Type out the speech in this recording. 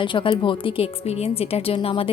সকাল ভৌতিক এক্সপিরিয়েন্স, যেটার জন্য আমাদের।